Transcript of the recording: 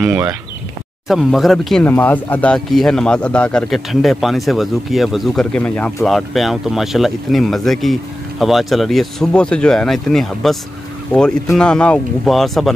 हुआ है। सब मगरिब की नमाज़ अदा की है। नमाज़ अदा करके ठंडे पानी से वज़ू किया है। वज़ू करके मैं यहाँ प्लाट पे आया हूँ तो माशाल्लाह इतनी मज़े की हवा चल रही है। सुबह से जो है ना इतनी हब्स और इतना ना गुबार सा बना।